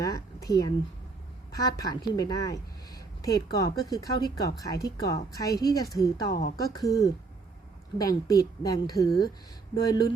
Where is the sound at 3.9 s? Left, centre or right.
Centre.